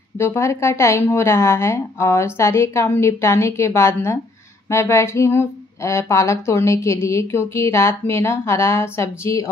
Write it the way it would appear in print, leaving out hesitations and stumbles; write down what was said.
दोपहर का टाइम हो रहा है और सारे काम निपटाने के बाद ना मैं बैठी हूँ पालक तोड़ने के लिए, क्योंकि रात में ना हरा सब्जी।